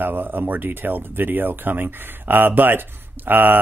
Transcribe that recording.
Have a more detailed video coming. But